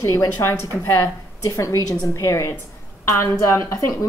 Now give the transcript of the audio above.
When trying to compare different regions and periods. And I think we